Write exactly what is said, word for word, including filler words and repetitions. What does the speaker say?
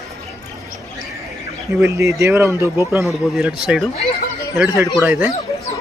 ನೀವು ಇಲ್ಲಿ ದೇವರ ಒಂದು ಗೋಪುರ ನೋಡ್ಬೋದು. ಎರಡು ಸೈಡು ಎರಡು ಸೈಡ್ ಕೂಡ ಇದೆ.